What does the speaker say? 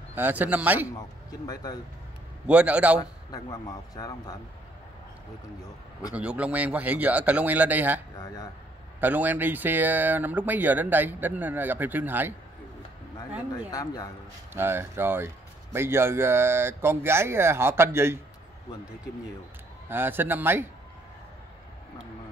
Sinh năm mấy? 1974. Quên ở đâu? Đăng Quang 1, xã Long Thạnh, huyện Cần Giuộc. Huyện Cần Giuộc, Long An. Và hiện giờ ở từ Long An lên đây hả? Dạ dạ. Từ Long An đi xe năm lúc mấy giờ đến đây, đến gặp hiệp sĩ Vinh Hải? Nãy đến đây 8 giờ. Rồi. Bây giờ con gái họ tên gì? Quỳnh Thị Kim Nhiều. Sinh năm mấy? Năm.